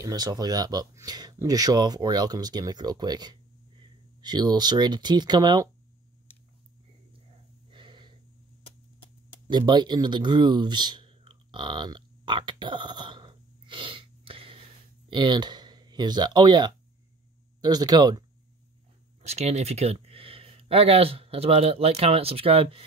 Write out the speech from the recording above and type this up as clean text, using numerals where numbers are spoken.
Myself like that, but let me just show off Orihalcom's gimmick real quick. See the little serrated teeth come out? They bite into the grooves on Octa. And here's that. Oh yeah, there's the code. Scan it if you could. Alright guys, that's about it. Like, comment, subscribe.